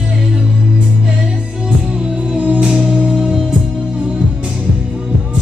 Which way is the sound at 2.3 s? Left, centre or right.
Right.